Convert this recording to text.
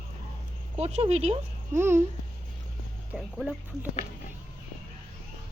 করছো ভিডিও? হুম, গোলাপ ফুলটা।